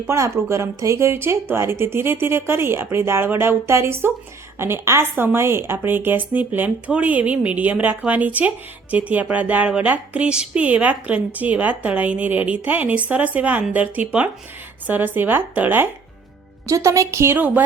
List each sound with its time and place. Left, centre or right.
0.1 s a woman's voice: right
16.6 s speech: right
17.3 s a woman's voice: right